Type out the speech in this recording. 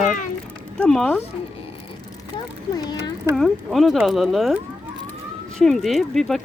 Tamam. Çok mu ya? Hı, onu da alalım. Şimdi bir bak.